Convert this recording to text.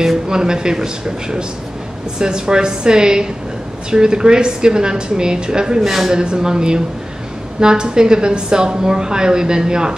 One of my favorite scriptures. It says, "For I say, through the grace given unto me, to every man that is among you, not to think of himself more highly than he ought.